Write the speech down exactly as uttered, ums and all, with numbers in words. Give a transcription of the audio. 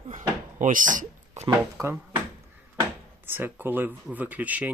Ось кнопка. Це коли виключення.